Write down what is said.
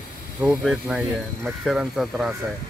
झोप येत नाही आहे, मच्छरांचा त्रास आहे.